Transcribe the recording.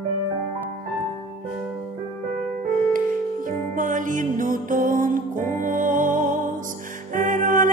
Juba linnud on koos, ära.